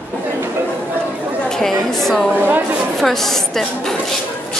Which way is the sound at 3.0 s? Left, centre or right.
Centre.